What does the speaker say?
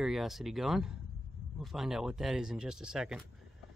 Curiosity going. We'll find out what that is in just a second.